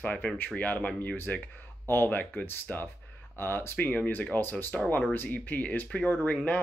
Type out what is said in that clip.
5 Infantry, out of my music, all that good stuff. Speaking of music, also, Starwanderer's EP is pre-ordering now.